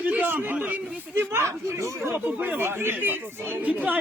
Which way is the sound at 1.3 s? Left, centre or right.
Right.